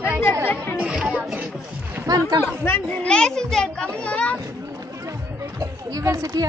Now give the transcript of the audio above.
Man, come. Place is there, come. You will sit here.